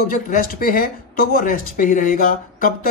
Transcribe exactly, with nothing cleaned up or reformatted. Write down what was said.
Object rest पे है तो वो रेस्ट पे ही रहेगा। कब तक?